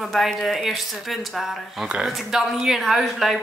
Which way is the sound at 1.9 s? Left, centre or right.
Centre.